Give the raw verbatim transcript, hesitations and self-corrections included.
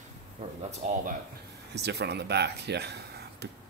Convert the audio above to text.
Or that's all that is different on the back, yeah.